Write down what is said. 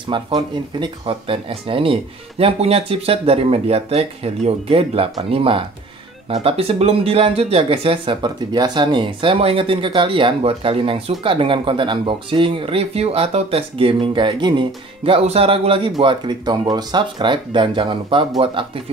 Smartphone Infinix Hot 10s-nya ini yang punya chipset dari MediaTek Helio G85. Nah, tapi sebelum dilanjut ya guys ya, seperti biasa nih, saya mau ingetin ke kalian, buat kalian yang suka dengan konten unboxing, review, atau tes gaming kayak gini, nggak usah ragu lagi buat klik tombol subscribe dan jangan lupa buat aktifin